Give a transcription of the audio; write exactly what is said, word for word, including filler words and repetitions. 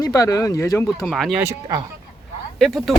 카니발은 예전부터 많이 하시 아 애프터.